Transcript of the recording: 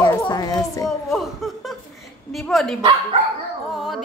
চাই আছে। দিব দিব।